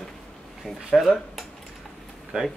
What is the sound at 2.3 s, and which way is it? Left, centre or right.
Speech, centre.